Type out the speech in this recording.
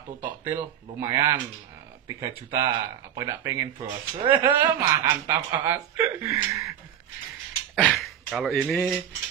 Satu toktil lumayan 3 juta. Apa tidak pengen, bos? Mantap, Mas. Kalau ini.